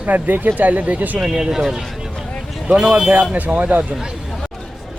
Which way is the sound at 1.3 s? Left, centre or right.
Centre.